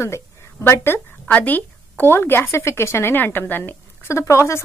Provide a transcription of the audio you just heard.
ఉంది, బట్ అది coal gasification అని అంటాం దాన్ని. So the process.